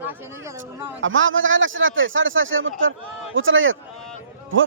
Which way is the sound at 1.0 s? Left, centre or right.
Right.